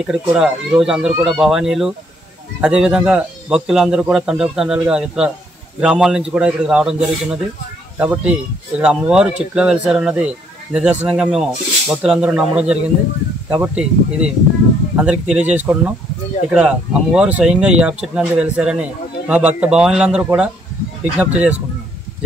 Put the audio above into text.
ఇక్కడ కూడా ఈరోజు అందరూ కూడా భవానీలు, అదేవిధంగా భక్తులందరూ కూడా తండోపతండాలుగా ఇతర గ్రామాల నుంచి కూడా ఇక్కడికి రావడం జరుగుతున్నది. కాబట్టి ఇక్కడ అమ్మవారు చెట్లో వెలిసారన్నది నిదర్శనంగా మేము భక్తులందరూ నమ్మడం జరిగింది. కాబట్టి ఇది అందరికీ తెలియజేసుకుంటున్నాం. ఇక్కడ అమ్మవారు స్వయంగా ఈ వేప చెట్టు నందు వెలిసారని మా భక్త భవానీలందరూ కూడా విజ్ఞప్తి చేసుకుంటున్నాం.